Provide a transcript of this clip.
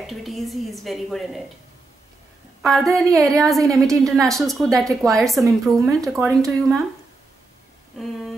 Activities, he is very good in it. Are there any areas in Amity International School that require some improvement according to you, ma'am?